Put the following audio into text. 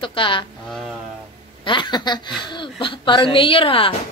Ka. Ah. Parang mayor ha.